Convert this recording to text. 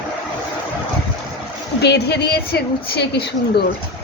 বেঁধে দিয়েছে গুছিয়ে, কি সুন্দর।